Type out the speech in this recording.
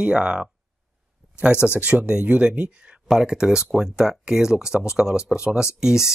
A esta sección de Udemy para que te des cuenta qué es lo que están buscando las personas y